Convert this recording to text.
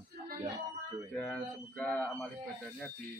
Dan semoga amal ibadahnya di.